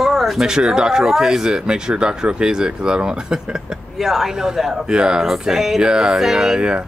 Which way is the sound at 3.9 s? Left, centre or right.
Centre.